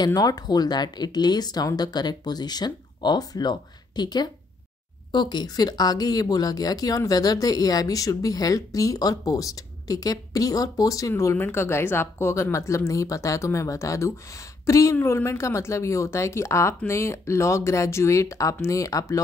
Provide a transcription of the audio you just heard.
Cannot hold that it lays down the correct position of law. ठीक है, okay. फिर आगे ये बोला गया कि on whether the AIB should be held pre or post. ठीक है, प्री और पोस्ट इनरोलमेंट का गाइज आपको अगर मतलब नहीं पता है तो मैं बता दूं। प्री इनरोलमेंट का मतलब ये होता है कि आपने लॉ ग्रेजुएट, आप लॉ